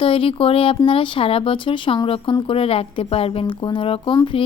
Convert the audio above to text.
তৈরি করে আপনারা সারা বছর সংরক্ষণ করে রাখতে পারবেন। কোনো রকম।